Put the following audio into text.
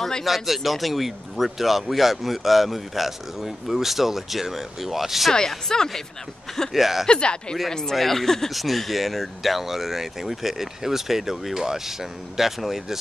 Not that, don't think we ripped it off. We got movie passes. We was still legitimately watched it. Oh yeah, someone paid for them. Yeah. His dad paid for us to go. We didn't like sneak in or download it or anything. We paid. It was paid to be watched, and definitely.